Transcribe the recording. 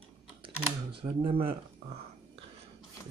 Ho zvedneme a.